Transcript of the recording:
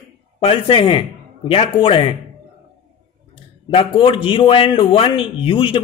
Pulse हैं या code हैं। The code 0 and 1 used.